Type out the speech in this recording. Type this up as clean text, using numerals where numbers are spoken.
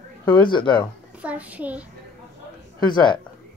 Who is it though? Fluffy. Who's that?